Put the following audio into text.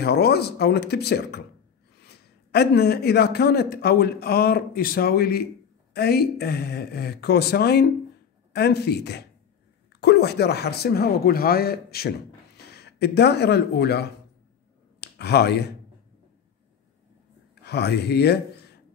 Rose أو نكتب circle. عندنا إذا كانت أو ال R يساوي لي A cosine n theta. كل وحده راح ارسمها وأقول هاي شنو. الدائرة الأولى هاي هي.